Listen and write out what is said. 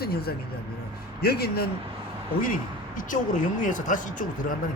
현상이냐면 여기 있는 오일이 이쪽으로 역류해서 다시 이쪽으로 들어간다는.